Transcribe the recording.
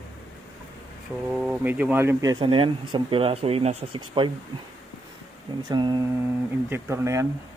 So medyo mahal yung pyesa na yan. Isang piraso ay nasa 6.5. Yung isang injector na yan.